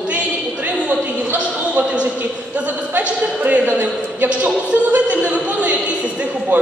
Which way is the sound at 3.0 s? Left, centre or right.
Right.